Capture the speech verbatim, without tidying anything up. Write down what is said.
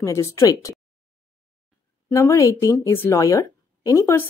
Magistrate. Number eighteen is lawyer. Any person.